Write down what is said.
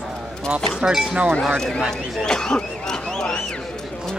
Well, if it starts snowing hard, we might be there.